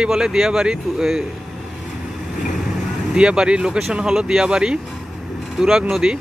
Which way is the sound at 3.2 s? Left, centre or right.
Centre.